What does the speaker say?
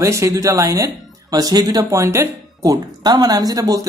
সেই দুইটা লাইনের বা সেই দুইটা পয়েন্টের কোড। তার মানে আমি যেটা বলতে